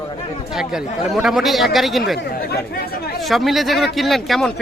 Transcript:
এক গাড়ি। তাহলে মোটামুটি এক গাড়ি কিনবেন। সব মিলে যেগুলো কিনলেন কেমন?